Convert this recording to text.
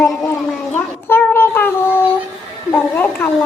Burger माझा favourite आहे. Burger खाल्ल्या.